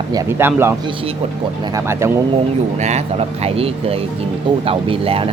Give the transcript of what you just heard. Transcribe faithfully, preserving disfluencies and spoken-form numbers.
เนี่ยพี่ตั้มลองชี้ๆกดๆนะครับ อาจจะงงๆอยู่นะสำหรับใครที่เคยกินตู้เต่าบินแล้วนะ